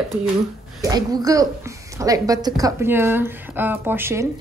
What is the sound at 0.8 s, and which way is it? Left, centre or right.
A woman's voice, centre.